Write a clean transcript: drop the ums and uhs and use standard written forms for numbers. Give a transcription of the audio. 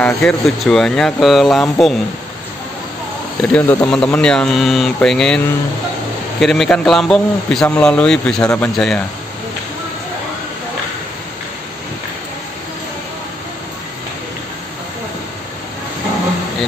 Akhir tujuannya ke Lampung. Jadi untuk teman-teman yang pengen kirim ikan ke Lampung bisa melalui bis Harapan Jaya.